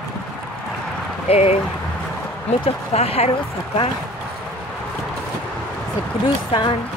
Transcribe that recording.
Muchos pájaros acá se cruzan.